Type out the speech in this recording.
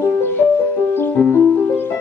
(no speech)